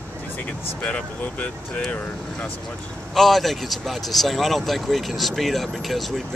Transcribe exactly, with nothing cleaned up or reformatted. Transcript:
Do you think it sped up a little bit today, or not so much? Oh, I think it's about the same. I don't think we can speed up because we've been.